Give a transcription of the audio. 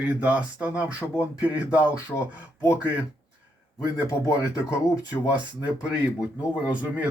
Передасть нам, щоб он передав, що поки ви не поборете корупцію, вас не приймуть. Ну, ви розумієте.